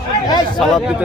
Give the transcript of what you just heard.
সালাদ দিতে।